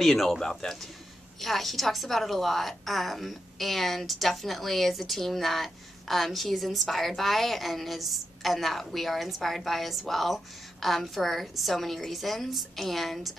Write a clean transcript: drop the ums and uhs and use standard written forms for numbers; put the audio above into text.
Do you know about that team? Yeah, he talks about it a lot, and definitely is a team that he's inspired by and that we are inspired by as well, for so many reasons. And